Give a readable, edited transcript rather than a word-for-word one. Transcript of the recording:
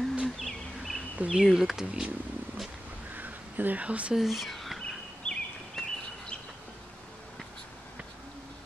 The view, look at the view. The other houses.